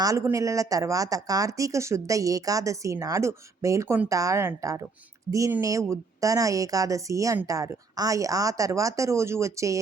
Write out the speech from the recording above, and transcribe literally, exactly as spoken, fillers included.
నాలుగు నెలల తర్వాత కార్తీక శుద్ధ ఏకాదశి నాడు మేల్కొంటారంటారు. దీనినే ఉత్తన ఏకాదశి అంటారు. ఆ ఆ తర్వాత రోజు వచ్చే.